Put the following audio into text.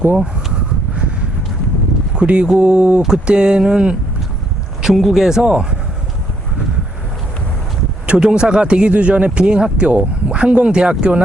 그리고 그때는 중국에서 조종사가 되기도 전에 비행학교, 항공대학교나